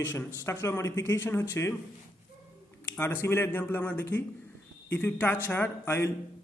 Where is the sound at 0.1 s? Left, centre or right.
Left.